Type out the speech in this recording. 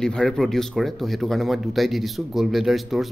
লিভাৰে produce কৰে, তো সেইটো কাৰণে মই দুটাই দি দিছোঁ, গ'ল ব্লেডাৰ ষ্ট'ৰ্ছ।